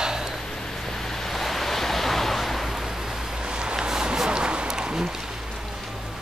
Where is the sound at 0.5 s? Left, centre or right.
Centre.